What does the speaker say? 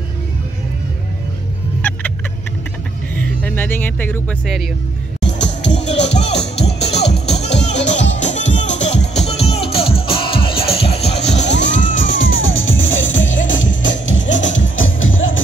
Nadie en este grupo es serio.